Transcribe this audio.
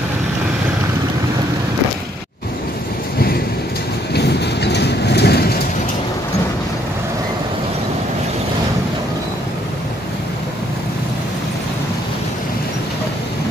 (no speech)